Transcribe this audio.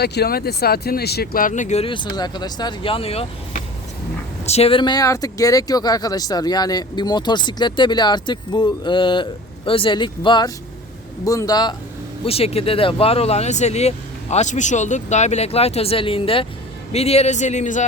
Kilometre saatinin ışıklarını görüyorsunuz arkadaşlar, yanıyor. Çevirmeye artık gerek yok arkadaşlar. Yani bir motosiklette bile artık bu özellik var. Bunda bu şekilde de var olan özelliği açmış olduk. Day Black Light özelliğinde. Bir diğer özelliğimiz.